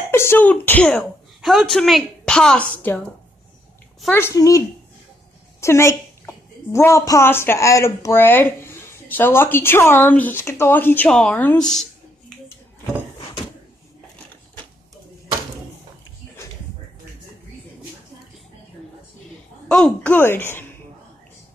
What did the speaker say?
Episode 2, How to Make Pasta. First, you need to make raw pasta out of bread. So Lucky Charms, let's get the Lucky Charms. Oh, good.